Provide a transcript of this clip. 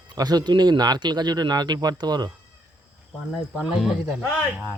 আসলে তুমি নাকি নারকেল গাছে উঠে নারকেল পাড়তে পারো? পান্নাই পান্নাই খাচ্ছি তাহলে।